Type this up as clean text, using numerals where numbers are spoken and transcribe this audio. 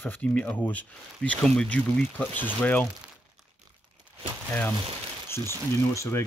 15 metre hose. These come with Jubilee clips as well. So you know it's a